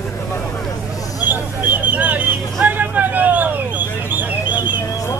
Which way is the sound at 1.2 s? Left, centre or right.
Right.